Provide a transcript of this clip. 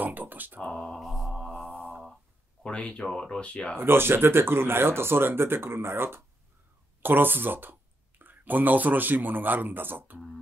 ドンと落とした。ああ、これ以上ロシア。ロシア出てくるなよと、ソ連出てくるなよと。殺すぞと。こんな恐ろしいものがあるんだぞと。